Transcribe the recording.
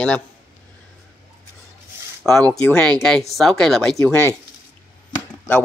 Anh em. Rồi 1,2 triệu cây, 6 cây là 7,2 triệu. Đầu.